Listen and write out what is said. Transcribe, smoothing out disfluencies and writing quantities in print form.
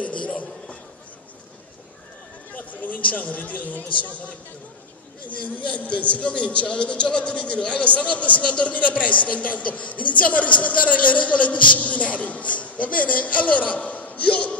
Ritiro. Infatti cominciamo il ritiro, non possiamo fare più. Quindi niente, si comincia, avete già fatto il ritiro. Allora stanotte si va a dormire presto intanto, iniziamo a rispettare le regole disciplinari, va bene? Allora, io